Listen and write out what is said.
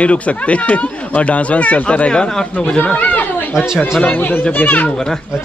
नहीं रुक सकते और डांस वांस चलता रहेगा। 8-9 बजे ना। अच्छा, मतलब उधर जब गैदरिंग होगा ना।